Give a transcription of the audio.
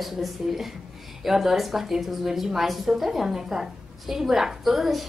Sobrancelha. Eu adoro esse quarteto, eu uso ele demais. Vocês estão até vendo, né, tá cheio de buraco. Todas as